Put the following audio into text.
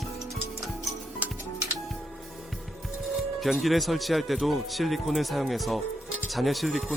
변기를 설치할 때도 실리콘을 사용해서 잔여 실리콘.